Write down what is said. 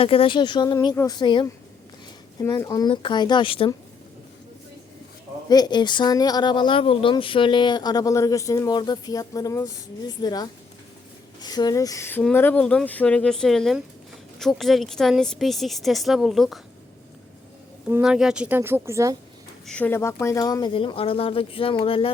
Arkadaşlar, şu anda Migros'tayım. Hemen anlık kaydı açtım. Ve efsane arabalar buldum. Şöyle arabaları göstereyim. Orada fiyatlarımız 100 lira. Şöyle şunları buldum. Şöyle gösterelim. Çok güzel iki tane SpaceX Tesla bulduk. Bunlar gerçekten çok güzel. Şöyle bakmaya devam edelim. Aralarda güzel modeller.